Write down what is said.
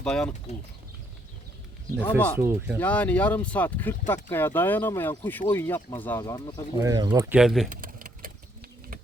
Dayanıklı olur. Nefesli olurken. Yani yarım saat 40 dakikaya dayanamayan kuş oyun yapmaz abi, anlatabiliyor muyum? Aynen bak geldi.